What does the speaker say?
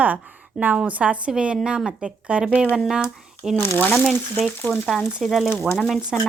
ನಾವು ಸಾಸಿವೆಯನ್ನು ಮತ್ತು ಕರಿಬೇವನ್ನು, ಇನ್ನು ಒಣಮೆಣಸು ಬೇಕು ಅಂತ ಅನಿಸಿದಲ್ಲಿ ಒಣಮೆಣಸನ್ನು.